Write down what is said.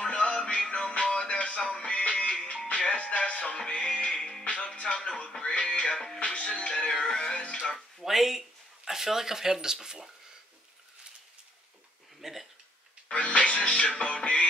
Love me no more, that's on me. Yes, that's on me. Took time to agree, we should let it rest. Why? I feel like I've heard this before. Maybe. Relationship OD.